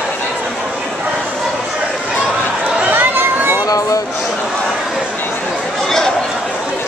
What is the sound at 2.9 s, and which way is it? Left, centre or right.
Chatter, right.